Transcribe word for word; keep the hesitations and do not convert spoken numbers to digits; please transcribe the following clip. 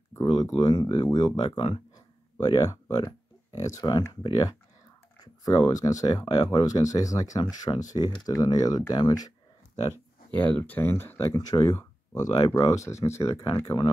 Gorilla gluing the wheel back on. But yeah, but yeah, it's fine. But yeah, I forgot what I was gonna say. Oh yeah, what I was gonna say is like I'm just trying to see if there's any other damage that he has obtained that I can show you. Well, his eyebrows, as you can see, they're kinda coming up.